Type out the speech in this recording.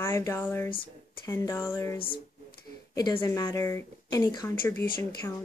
$5, $10, it doesn't matter. Any contribution counts.